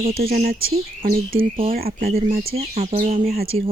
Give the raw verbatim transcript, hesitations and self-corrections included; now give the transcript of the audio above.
স্বাগত জানাচ্ছি। অনেক দিন পর আপনাদের মাঝে আবারও আমি হাজির।